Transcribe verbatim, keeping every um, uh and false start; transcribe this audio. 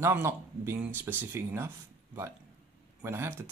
Now I'm not being specific enough, but when I have the